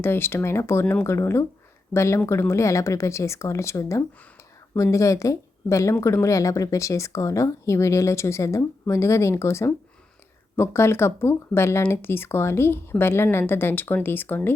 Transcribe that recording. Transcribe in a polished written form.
ఎంతో ఇష్టమైన పూర్ణం కుడుములు, బెల్లం కుడుములు ఎలా ప్రిపేర్ చేసుకోవాలో చూద్దాం. ముందుగా అయితే బెల్లం కుడుములు ఎలా ప్రిపేర్ చేసుకోవాలో ఈ వీడియోలో చూసేద్దాం. ముందుగా దీనికోసం 3/4 కప్పు బెల్లాన్ని తీసుకోవాలి. బెల్లాన్ని అంతా దంచుకొని తీసుకోండి.